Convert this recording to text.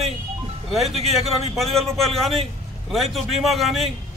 రైతుకి ఎకరానికి 10,000 రూపాయలు కానీ, రైతు బీమా కానీ.